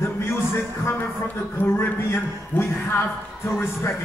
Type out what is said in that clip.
The music coming from the Caribbean, we have to respect it.